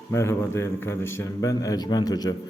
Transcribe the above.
Merhaba değerli kardeşlerim, ben Ercüment Hoca.